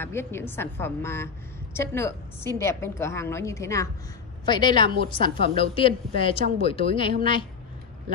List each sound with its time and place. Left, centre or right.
0.0 s a woman's voice: centre